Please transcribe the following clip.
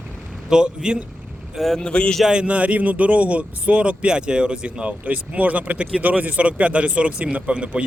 То він виїжджає на рівну дорогу 45, я його розігнав. Тобто можна при такій дорозі 45, навіть 47, напевно, поїхати.